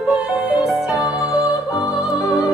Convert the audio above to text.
Листя.